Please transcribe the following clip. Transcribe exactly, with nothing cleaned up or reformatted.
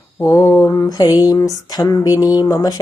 ॐ ह्रीं स्तम्भिनी मम।